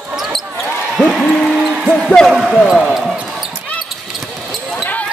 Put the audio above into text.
Vicky Kagalitan.